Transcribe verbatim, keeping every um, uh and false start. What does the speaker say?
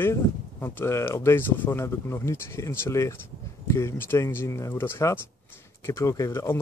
Want uh, op deze telefoon heb ik hem nog niet geïnstalleerd. Kun je meteen zien uh, hoe dat gaat. Ik heb hier ook even de andere.